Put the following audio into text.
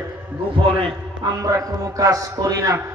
গোপনে আমরা কোনো কাজ করি না।